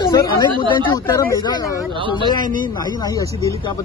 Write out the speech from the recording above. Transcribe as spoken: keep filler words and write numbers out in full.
Sir, अनेक मुद्द्यांची उत्तरं मेधा सोमय्या यांनी नाही नाही अशी दिली, त्याबद्दल.